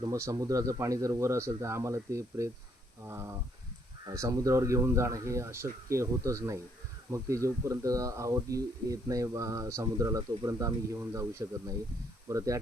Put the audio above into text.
तर मग समुद्राचं पाणी जर वर असेल तर आम्हाला ते प्रेत समुद्रावर घेऊन जाणं हे अशक्य होतच नाही. मग ते जोपर्यंत आहोटी येत नाही समुद्राला, तोपर्यंत आम्ही घेऊन जाऊ शकत नाही. बरं, त्या.